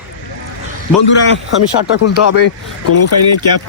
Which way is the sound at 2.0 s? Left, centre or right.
Left.